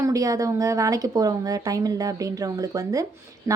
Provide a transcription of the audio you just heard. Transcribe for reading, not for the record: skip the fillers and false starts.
முடியாதவங்க, வேலைக்கு போகிறவங்க, டைம் இல்லை அப்படின்றவங்களுக்கு வந்து.